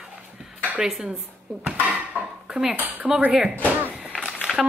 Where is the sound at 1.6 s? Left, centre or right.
Right.